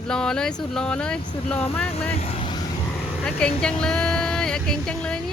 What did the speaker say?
หล่อเลยสุดหล่อเลย สุดหล่อมากเลย อาเก่งจังเลยอาเก่งจังเลยเนี่ย